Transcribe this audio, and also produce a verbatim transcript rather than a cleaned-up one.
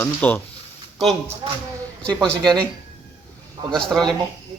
Ano to? Kong, kasi pagsigan eh. Pag-astral mo.